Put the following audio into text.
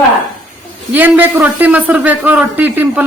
ಏನ್ ಬೇಕು? ರೊಟ್ಟಿ ಮೊಸರು ಬೇಕು, ರೊಟ್ಟಿ ಹಿಟ್ಟಿನ.